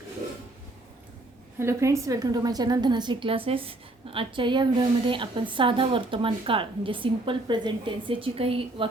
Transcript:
Hello friends, welcome to my channel Dhanashree Classes. आजच्या या व्हिडिओमध्ये आपण साधा वर्तमान काळ म्हणजे simple present tense याची काही.